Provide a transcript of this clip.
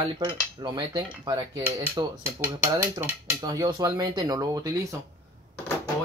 Caliper lo meten para que esto se empuje para adentro. Entonces yo usualmente no lo utilizo.